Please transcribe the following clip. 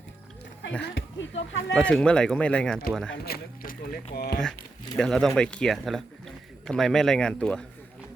นะ มาถึงเมื่อไหร่ก็ไม่รายงานตัวนะ เดี๋ยวเราต้องไปเคลียร์ซะแล้ว ทำไมไม่รายงานตัว